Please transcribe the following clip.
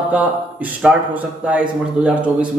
आपका स्टार्ट हो सकता है इस वर्ष 2024 में।